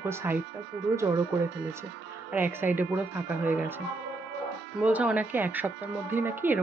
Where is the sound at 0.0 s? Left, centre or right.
Centre.